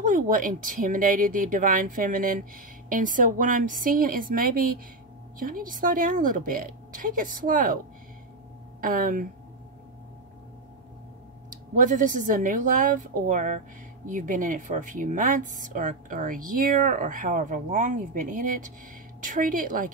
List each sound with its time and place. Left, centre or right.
0.0 s speech: right
8.8 s speech: right
11.7 s speech: right